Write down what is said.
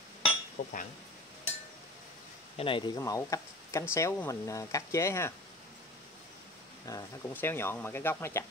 Khúc thẳng. Cái này thì cái mẫu cách cánh xéo của mình cắt chế ha. Nó cũng xéo nhọn mà cái góc nó chặt.